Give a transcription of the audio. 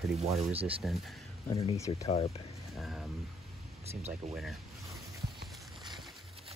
Pretty water resistant underneath your tarp. Seems like a winner.